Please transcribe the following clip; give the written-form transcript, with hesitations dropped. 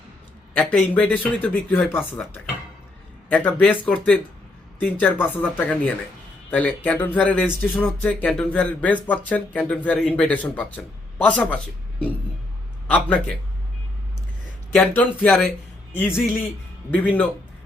একটা ইনভাইটেশনই তো বিক্রি হয় 5,000 টাকা, একটা বেস করতে 3-4-5 হাজার টাকা নিয়ে নেয়। তাহলে ক্যান্টন ফেয়ারের রেজিস্ট্রেশন হচ্ছে, ক্যান্টন ফেয়ারের বেস পাচ্ছেন, ক্যান্টন ফেয়ারের ইনভাইটেশন পাচ্ছেন, পাশাপাশি আপনাকে ক্যান্টন ফেয়ারে ইজিলি বিভিন্ন